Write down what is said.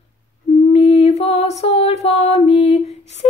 Ми, фа, соль, фа, ми, си.